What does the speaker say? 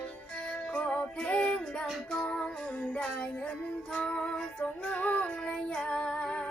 ขอเพลงดังก้องได้เงินทองส่งน้องและยา